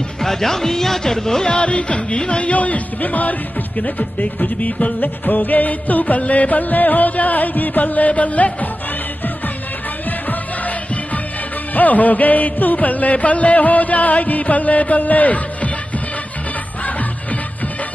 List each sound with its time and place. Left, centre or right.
0.2 s speech: centre
1.6 s speech: left
10.0 s music: left
11.7 s speech: left